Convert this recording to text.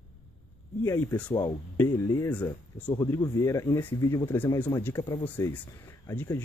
E aí pessoal, beleza? Eu sou Rodrigo Vieira e nesse vídeo eu vou trazer mais uma dica para vocês. A dica de